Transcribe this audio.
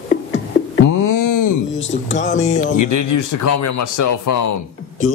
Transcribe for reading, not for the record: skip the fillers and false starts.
You used to call me on You did used to call me on my cell phone.